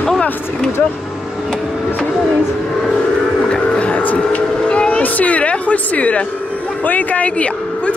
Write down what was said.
Oh, wacht, ik moet wel. Dat zie je dat niet. Kijk, daar gaat hij. Sturen, hè? Goed sturen. Wil je kijken? Ja. Goed.